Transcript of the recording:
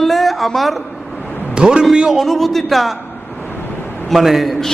আমার ধর্মীয় অনুভূতিটা মানে।